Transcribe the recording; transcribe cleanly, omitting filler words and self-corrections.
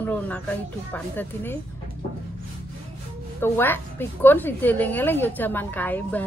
Ngono nah kehidupan dadine tuwek pikun sing dieling-eling ya jaman kae.